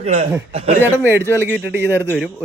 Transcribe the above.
ഒരു ചേട്ടൻ മേടിച്ച വിലക്ക് വിറ്റിട്ട് ഈ നേരത്ത് വരും.